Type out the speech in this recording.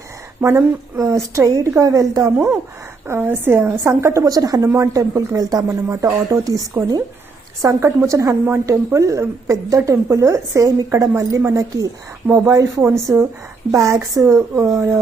మనం స్ట్రైట్గా వెళ్తాము, సంకటమోచన్ హనుమాన్ టెంపుల్కి వెళ్తామన్నమాట. ఆటో తీసుకొని సంకట్ మోచన్ హనుమాన్ టెంపుల్ పెద్ద టెంపుల్. సేమ్ ఇక్కడ మళ్ళీ మనకి mobile phones, bags,